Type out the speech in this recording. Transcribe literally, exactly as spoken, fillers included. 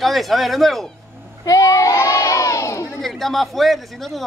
Cabeza, a ver, de nuevo. ¡Hey! Tienen que gritar más fuerte, si no, no.